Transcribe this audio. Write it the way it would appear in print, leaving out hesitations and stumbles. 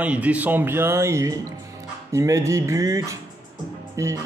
Il descend bien, il met des buts.